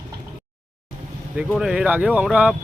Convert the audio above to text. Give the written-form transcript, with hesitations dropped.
দেখুন, এর আগেও আমরা